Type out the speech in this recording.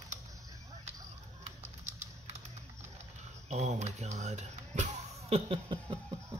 Oh my god.